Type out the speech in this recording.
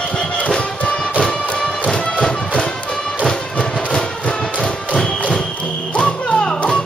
Hopla,